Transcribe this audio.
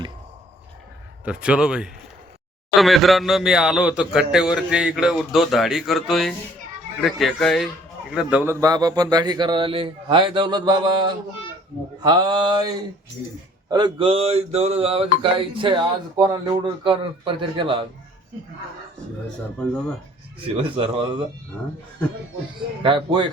तर चलो भाई. तर मित्रांनो, मी आलो होतो कट्ट्यावरती. इकडे उद्धव दाढी करतोय, इकडे केक आहे, इकडे दौलत बाबा पण दाढी करायला आले. हाय दौलत बाबा, हाय. अरे गय दौलत बाबाची काय इच्छा आहे आज? कोणाला निवडून कोण प्रचार केला आज? सरपंच. शिवाय सर्वांचा. काय पोहे.